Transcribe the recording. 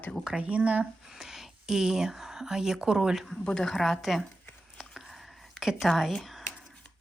Україна і яку роль буде грати Китай?